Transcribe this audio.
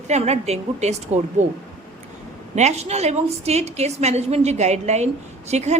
আমরা dengue test করব। National এবং state case management যে গাইডলাইন, সেখানে।